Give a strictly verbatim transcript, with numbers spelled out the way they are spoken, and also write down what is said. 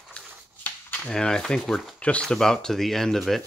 And I think we're just about to the end of it.